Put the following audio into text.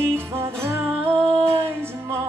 Wat reizen.